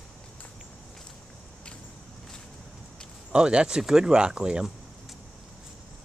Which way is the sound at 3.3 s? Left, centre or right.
Centre.